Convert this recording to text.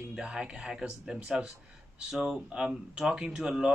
The hackers themselves. So talking to a lot.